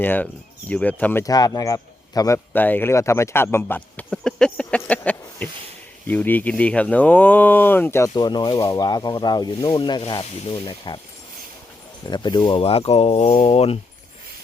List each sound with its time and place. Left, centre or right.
0.0 s speech: centre
12.0 s speech: centre